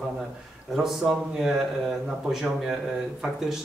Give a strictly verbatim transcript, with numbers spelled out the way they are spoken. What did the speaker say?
Rozsądnie, na poziomie faktycznym.